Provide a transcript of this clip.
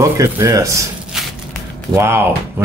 Look at this. Wow.